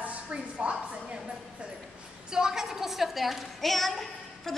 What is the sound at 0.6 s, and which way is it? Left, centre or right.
Speech, centre.